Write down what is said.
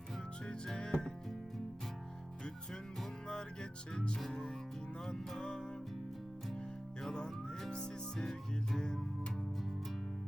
Geçecek. Bütün bunlar geçecek, inanma. Yalan hepsi sevgilim.